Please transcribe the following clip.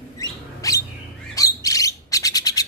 (no speech)